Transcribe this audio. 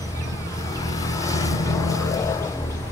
(no speech)